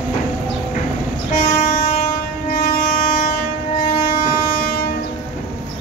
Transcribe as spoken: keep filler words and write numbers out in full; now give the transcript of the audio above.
(no speech)